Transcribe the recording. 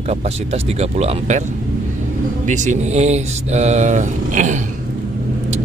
Kapasitas 30 ampere. Di sini.